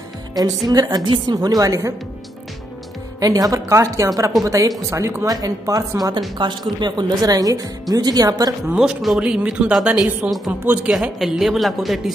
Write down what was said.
And singer Arijit Singh होने वाले हैं। एंड यहाँ पर कास्ट यहाँ पर आपको बताइए खुशहाली कुमार एंड पार्थ समातन कास्ट के रूप में आपको नजर आएंगे। म्यूजिक यहाँ पर मोस्ट प्रोबेबली मिथुन दादा ने इस सॉन्ग कंपोज किया है। एंड लेबल आपको होता है टी।